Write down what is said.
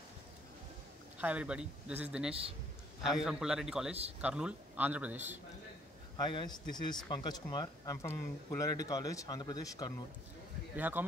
Hi everybody, this is Dinesh. I am from Pulla Reddy College, Kurnool, Andhra Pradesh. Hi guys, this is Pankaj Kumar. I'm from Pulla Reddy College, Andhra Pradesh, Kurnool. We have come